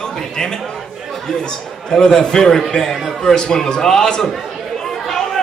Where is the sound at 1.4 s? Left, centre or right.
Left.